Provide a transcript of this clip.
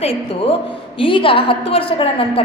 ಇತ್ತು. ಈಗ 10 ವರ್ಷಗಳ ನಂತರ.